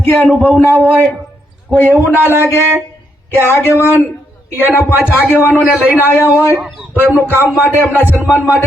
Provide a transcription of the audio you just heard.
અનુભવ ના હોય, કોઈ એવું ના લાગે કે આગેવાન એના પાંચ આગેવાનોને લઈને આવ્યા હોય તો એમનું કામ માટે, એમના સન્માન માટે.